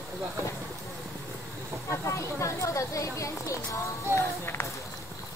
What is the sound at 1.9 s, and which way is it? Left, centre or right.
Speech, left.